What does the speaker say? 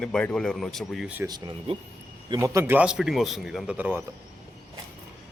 బయట వాళ్ళు ఎవరైనా వచ్చినప్పుడు యూస్ చేసుకునేందుకు. ఇది మొత్తం గ్లాస్ ఫిట్టింగ్ వస్తుంది ఇదంతా తర్వాత.